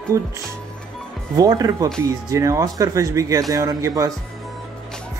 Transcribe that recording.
कुछ water puppies जिन्हें Oscar fish भी कहते हैं और उनके पास।